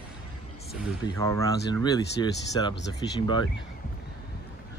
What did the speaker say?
So there's big hole rounds in, really seriously set up as a fishing boat.